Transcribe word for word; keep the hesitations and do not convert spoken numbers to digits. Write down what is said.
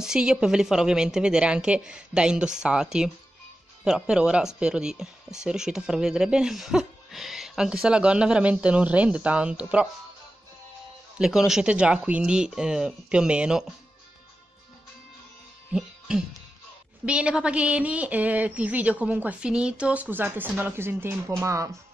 Consiglio, poi ve li farò ovviamente vedere anche da indossati. Però per ora spero di essere riuscita a farvi vedere bene. Anche se la gonna veramente non rende tanto, però le conoscete già, quindi eh, più o meno. Bene papageni, eh, il video comunque è finito, scusate se non l'ho chiuso in tempo, ma